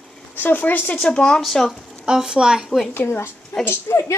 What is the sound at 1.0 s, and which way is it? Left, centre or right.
Speech, centre.